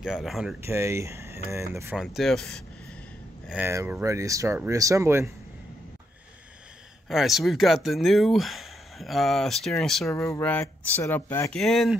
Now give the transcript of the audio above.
Got 100K in the front diff, and we're ready to start reassembling. All right, so we've got the new steering servo rack set up back in.